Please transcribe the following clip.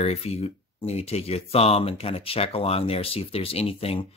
If you maybe take your thumb and kind of check along there, see if there's anything.